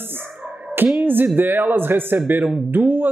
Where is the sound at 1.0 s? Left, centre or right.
Right.